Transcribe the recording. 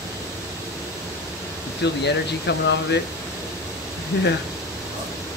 You feel the energy coming off of it? Yeah.